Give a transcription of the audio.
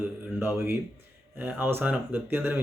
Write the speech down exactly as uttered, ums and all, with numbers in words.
ഉണ്ടാവുകയും അവസാനം ഗത്യന്തരം.